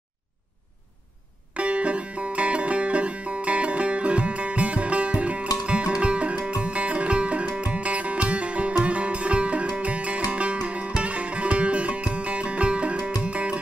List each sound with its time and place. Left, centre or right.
1.5 s music: right